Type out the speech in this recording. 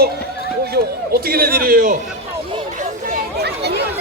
이게 어떻게 된 일이에요?